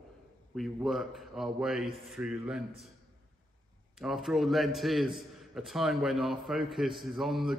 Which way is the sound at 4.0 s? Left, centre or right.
Centre.